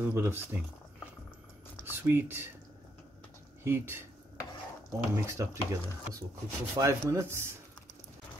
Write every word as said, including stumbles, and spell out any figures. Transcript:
A little bit of sting. Sweet, heat, all mixed up together. This will cook for five minutes.